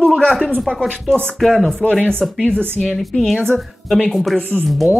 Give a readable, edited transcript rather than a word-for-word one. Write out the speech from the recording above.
No lugar temos o pacote Toscana, Florença, Pisa, Siena e Pienza, também com preços bons.